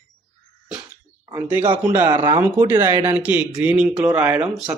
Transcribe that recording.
అంతేకాకుండా రామకోటి రాయడానికి గ్రీన్ ఇంక్లో రాయడం.